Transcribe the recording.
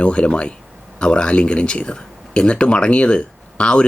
മനോഹരമായി അവർ ആലിംഗനം ചെയ്തത്. എന്നിട്ട് മടങ്ങിയത് ആ ഒരു